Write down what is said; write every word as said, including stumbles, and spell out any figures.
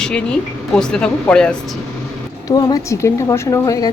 কষিয়ে নিই, কষতে থাকুক, পরে আসছি। তো আমার চিকেনটা বসানো হয়ে গেছে।